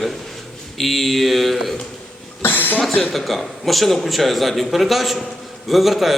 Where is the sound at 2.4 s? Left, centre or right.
Left.